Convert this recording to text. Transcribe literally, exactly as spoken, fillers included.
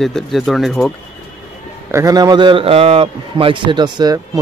যে ধরনের হোক। এখানে আমাদের মাইক সেট আছে।